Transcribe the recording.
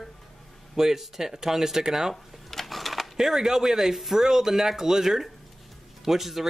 Wait, its tongue is sticking out. Here we go. We have a frilled neck lizard, which is the